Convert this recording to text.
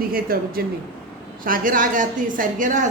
খাইতে হবে, বুঝছেন নি? শাকের আগাতি সাইগেরা।